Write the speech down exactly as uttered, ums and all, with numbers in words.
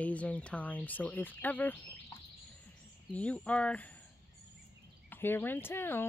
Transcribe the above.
Amazing time. So if ever you are here in town,